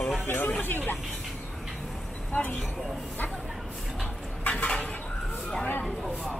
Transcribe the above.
修不修啦？